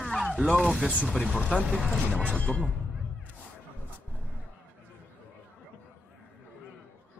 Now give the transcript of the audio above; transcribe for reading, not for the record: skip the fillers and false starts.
Lobo, que es súper importante. Terminamos el turno.